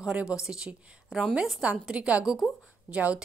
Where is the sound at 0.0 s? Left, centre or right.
Centre.